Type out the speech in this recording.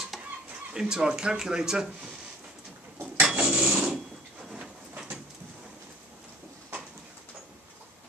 Into our calculator.